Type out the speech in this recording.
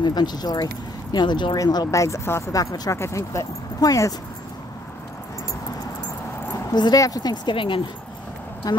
A bunch of jewelry. You know, the jewelry in little bags that fell off the back of a truck, I think. But the point is, it was the day after Thanksgiving, and my